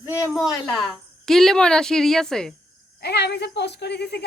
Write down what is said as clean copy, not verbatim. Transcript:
যে ময়লা। কিনলে ময়লা সিঁড়ি আছে। এই আমি যে পোস্ট করে দিছি।